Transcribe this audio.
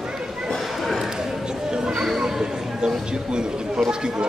Чемпионат Европы. Даже чех вынужден по-русски говорить.